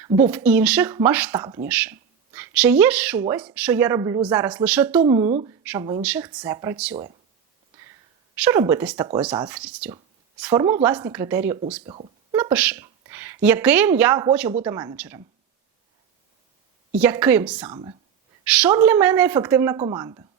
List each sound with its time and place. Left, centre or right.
0.2 s speech: centre
5.0 s speech: centre
8.4 s speech: centre
11.9 s a sound: centre
12.4 s speech: centre
16.9 s speech: centre
17.7 s speech: centre
18.4 s speech: centre